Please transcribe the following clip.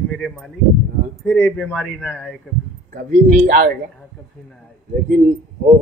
मेरे मालिक, हाँ। फिर ये बीमारी ना आए कभी। कभी नहीं आएगा। हाँ, कभी ना आए। लेकिन वो।